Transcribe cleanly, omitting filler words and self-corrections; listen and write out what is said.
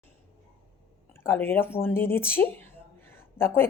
কালো জিরা ফোড়ন দিয়ে দিচ্ছি। দেখো।